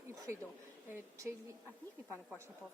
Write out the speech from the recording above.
I przyjdą. Czyli, a niech mi pan właśnie powie,